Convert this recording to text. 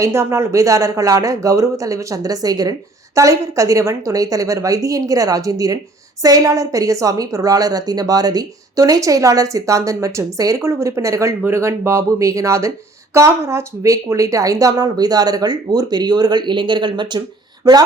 ஐந்தாம் நாள் உபயதாரர்களான கௌரவ தலைவர் சந்திரசேகரன், தலைவர் கதிரவன், துணைத் தலைவர் வைத்தி என்கிற ராஜேந்திரன், செயலாளர் பெரியசாமி, பொருளாளர் ரத்தின பாரதி, துணை செயலாளர் சித்தாந்தன் மற்றும் செயற்குழு உறுப்பினர்கள் முருகன், பாபு, மேகநாதன், காமராஜ், விவேக் உள்ளிட்ட ஐந்தாம் நாள் உபயதாரர்கள், ஊர் பெரியோர்கள், இளைஞர்கள் மற்றும் விழா